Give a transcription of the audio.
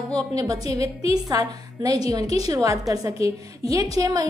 वो अपने बचे हुए 30 साल नए जीवन की शुरुआत कर सके। ये 6 महीने।